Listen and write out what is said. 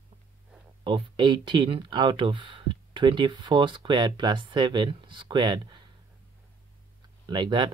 of 18 out of 24 squared plus 7 squared, like that.